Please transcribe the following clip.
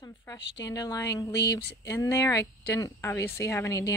Some fresh dandelion leaves in there. I didn't obviously have any